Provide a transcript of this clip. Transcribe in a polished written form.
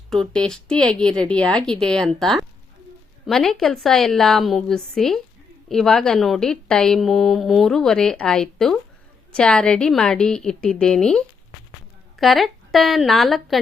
ಟೇಸ್ಟಿಯಾಗಿ ರೆಡಿಯಾಗಿದೆ ಅಂತ. ಮನೆ ಕೆಲಸ ಎಲ್ಲ ಮುಗಿಸಿ ಇವಾಗ ನೋಡಿ ಟೈಮು 3:30 ಆಯಿತು. ಚಹಾ ರೆಡಿ ಮಾಡಿ ಇಟ್ಟಿದ್ದೇನೆ. ಕರೆಕ್ಟ್ 4.